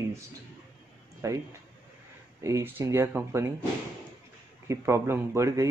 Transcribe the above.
Right? East India Company की problem बढ़ गई।